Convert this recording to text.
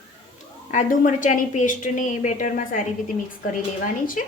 આદુ મરચાંની પેસ્ટને બેટરમાં સારી રીતે મિક્સ કરી લેવાની છે.